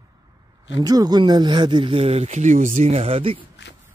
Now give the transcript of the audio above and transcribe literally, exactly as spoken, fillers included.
نجو قلنا لهذه الكليو الزينة هذه.